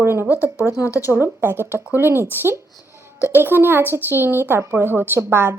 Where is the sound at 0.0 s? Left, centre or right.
Right.